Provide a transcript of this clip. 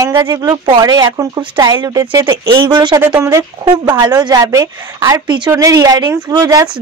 লেহেঙ্গা যেগুলো পরে এখন খুব স্টাইল উঠেছে, তো এইগুলোর সাথে তোমাদের খুব ভালো যাবে। আর পিছনের ইয়াররিংস গুলো জাস্ট।